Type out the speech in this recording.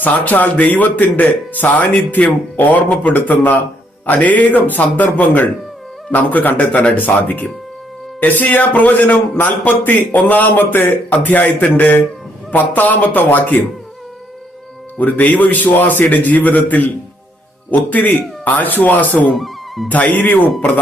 സാക്ഷാൽ ദൈവത്തിന്റെ സാന്നിധ്യം ഓർമ്മപ്പെടുത്തുന്ന അനേകം സന്ദർഭങ്ങൾ നമുക്ക് കണ്ടെത്താനായിട്ട് സാധിക്കും. യെശയ്യാ പ്രവചനം 41-ാമത്തെ അധ്യായത്തിന്റെ 10-ാമത്തെ വാക്യം ഒരു ദൈവവിശ്വാസിയുടെ ജീവിതത്തിൽ ഒത്തിരി ആശ്വാസവും ധൈര്യവും.